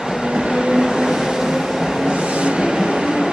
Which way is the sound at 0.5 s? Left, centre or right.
Centre.